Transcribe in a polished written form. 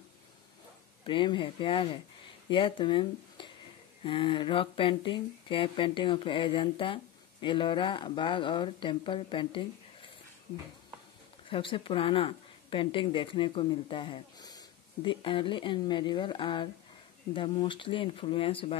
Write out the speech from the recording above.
प्रेम है, प्यार है। यह तुम्हें rock painting, cave painting of Ajanta, Ellora, Bagh और टेम्पल पेंटिंग सबसे पुराना पेंटिंग देखने को मिलता है। The early and medieval are the mostly influence by।